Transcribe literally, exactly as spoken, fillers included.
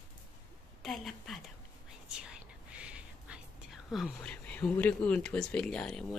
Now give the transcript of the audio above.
Dai la pata. Buongiorno. Buongiorno. Amore mio, pure tu non ti puoi svegliare, amore.